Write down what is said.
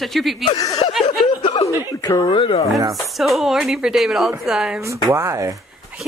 Touch your pee-pee. Corinna. I'm so horny for David all the time. Why? I